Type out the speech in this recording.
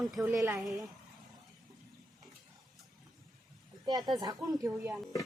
ठेवलेलं आहे, ते आता झाकून ठेवूया.